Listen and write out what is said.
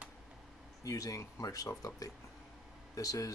Using Microsoft Update. This is